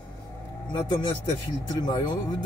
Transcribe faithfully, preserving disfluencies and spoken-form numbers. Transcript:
Natomiast te filtry mają w